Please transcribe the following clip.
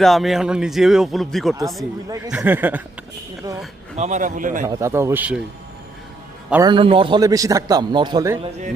আমি এখন নিজেও উপলব্ধি করতেছি। কিন্তু মামারা ভুলে নাই। তা তো অবশ্যই। আমরা নর্থ হলে বেশি থাকতাম, নর্থ হলে।